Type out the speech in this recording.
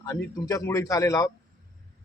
आम्ही तुमच्याचमुळे इथं आलेलो आहोत.